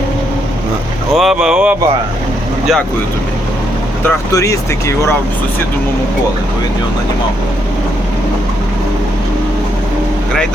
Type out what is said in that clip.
Оба, оба! Дякую тобі. Тракторист, який орав сусіду моєму поле, бо він його нанімав.